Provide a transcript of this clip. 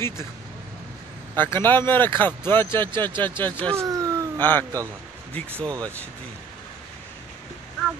Akana me arakhav tu, ač, ač, ač. Akala. Dikh so lačhe, di.